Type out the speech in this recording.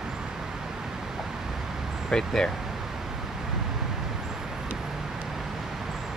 Right there.